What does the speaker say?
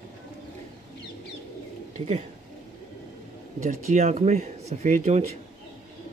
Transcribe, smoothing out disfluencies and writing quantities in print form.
ठीक है, जर्ची आंख में, सफ़ेद चोंच।